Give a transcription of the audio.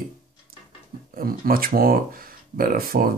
much more better for